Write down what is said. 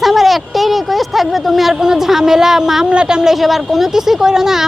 আমার একটাই রিকোয়েস্ট থাকবে, তুমি আর কোনো ঝামেলা মামলা টামলা এসব আর কোনো কিছুই করো না।